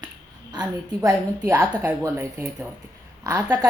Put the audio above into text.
आणि ती बाई म्हणते, आता काय बोलायचं ह्याच्यावरती, आता काय?